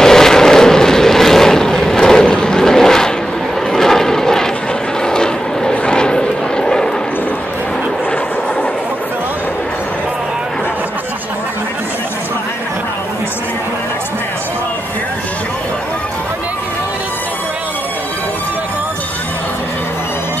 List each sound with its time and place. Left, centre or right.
0.0 s vehicle: centre